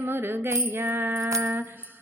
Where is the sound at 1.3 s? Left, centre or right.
Right.